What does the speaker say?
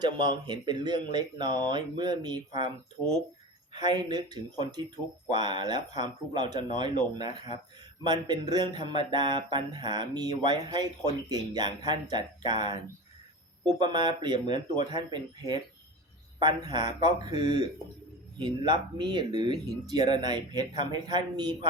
จะมองเห็นเป็นเรื่องเล็กน้อย เมื่อมีความทุกข์ให้นึกถึงคนที่ทุกข์กว่า และความทุกข์เราจะน้อยลงนะครับ มันเป็นเรื่องธรรมดาปัญหามีไว้ให้คนเก่งอย่างท่านจัดการ อุปมาเปรียบเหมือนตัวท่านเป็นเพชร ปัญหาก็คือ หินลับมีดหรือหินเจียระไนเพชรทำให้ท่านมีความ